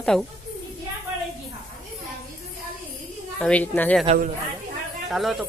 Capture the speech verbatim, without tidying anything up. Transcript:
બતાવું. આવી રીતના છે ખાગુનો. ચાલો તો.